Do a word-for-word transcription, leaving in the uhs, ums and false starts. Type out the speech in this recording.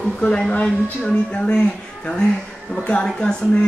くらいの愛道のり誰誰と別れ重ね。